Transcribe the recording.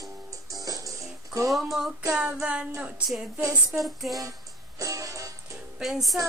Como cada noche desperté pensando.